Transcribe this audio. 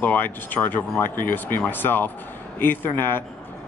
Although I just charge over micro USB myself. Ethernet.